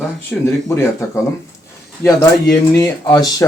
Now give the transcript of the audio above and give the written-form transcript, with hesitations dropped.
Şimdilik buraya takalım. Ya da yemliği aşağı.